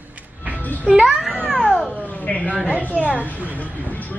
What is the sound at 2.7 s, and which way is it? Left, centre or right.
Speech, right.